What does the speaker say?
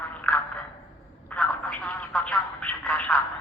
Komunikaty. Za opóźnienie pociągu przepraszamy.